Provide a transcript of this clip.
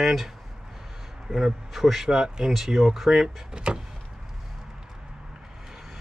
And you're going to push that into your crimp.